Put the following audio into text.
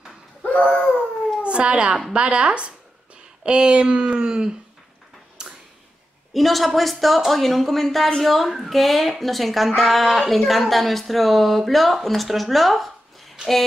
Sara Varas. Y nos ha puesto hoy en un comentario que nos encanta, le encanta nuestro blog, nuestros blogs.